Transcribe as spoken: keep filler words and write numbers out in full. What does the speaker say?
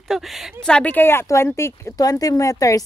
Sabi kaya twenty, twenty meters.